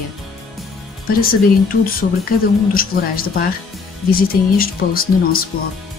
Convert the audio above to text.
Para saberem tudo sobre cada um dos plurais de Bach, visitem este post no nosso blog.